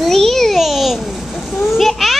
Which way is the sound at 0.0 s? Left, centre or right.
Centre.